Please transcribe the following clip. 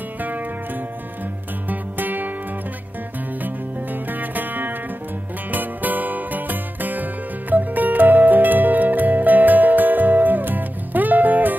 (no speech)